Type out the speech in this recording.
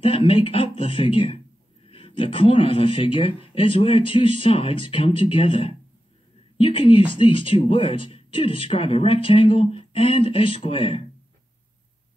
that make up the figure. The corner of a figure is where two sides come together. You can use these two words to describe a rectangle and a square.